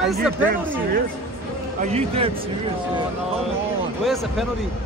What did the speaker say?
Where's the penalty? Serious? Are you damn serious? Oh, no. Come on. Where's the penalty?